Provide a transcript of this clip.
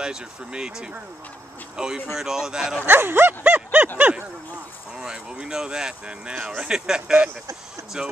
Pleasure for me to. Oh, we've heard all of that already? Okay. All right. All right. Well, we know that then now, right? So.